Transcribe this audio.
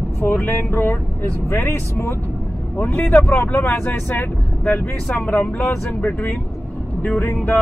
4-lane road is very smooth. Only the problem, as I said, there'll be some rumblers in between during the